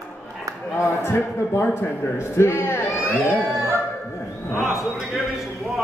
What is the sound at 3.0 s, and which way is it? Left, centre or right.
Speech, left.